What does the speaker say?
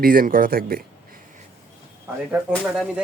Design করা থাকবে। আর এটার ওড়নাটা আমি।